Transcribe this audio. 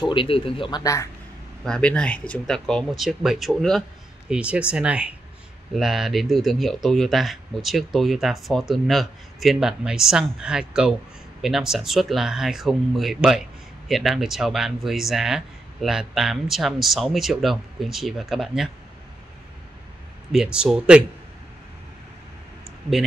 Chỗ đến từ thương hiệu Mazda. Và bên này thì chúng ta có một chiếc 7 chỗ nữa. Thì chiếc xe này là đến từ thương hiệu Toyota, một chiếc Toyota Fortuner phiên bản máy xăng 2 cầu với năm sản xuất là 2017, hiện đang được chào bán với giá là 860 triệu đồng quý anh chị và các bạn nhé. Biển số tỉnh. Bên